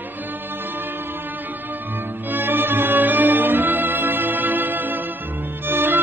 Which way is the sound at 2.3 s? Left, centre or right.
Right.